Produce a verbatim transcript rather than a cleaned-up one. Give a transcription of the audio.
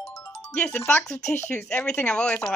Yes, a box of tissues. Everything I've always wanted.